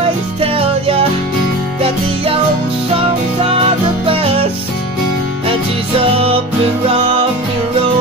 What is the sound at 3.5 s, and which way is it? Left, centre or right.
Music, centre.